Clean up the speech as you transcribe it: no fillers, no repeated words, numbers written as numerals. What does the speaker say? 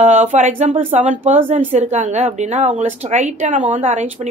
For example 7 persons இருக்காங்க அப்படின்னா அவங்கள ஸ்ட்ரைட்டாக நம்ம வந்து அரேஞ்ச் பண்ணி.